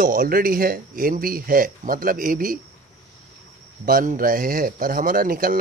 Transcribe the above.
Already है, N भी है, मतलब ए भी बन रहे हैं, पर हमारा निकलना।